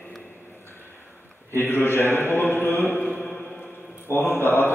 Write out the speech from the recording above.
Hidrojeni bulubdur. Onun da adı.